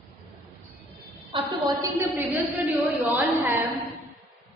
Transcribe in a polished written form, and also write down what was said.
After watching the previous video, you all have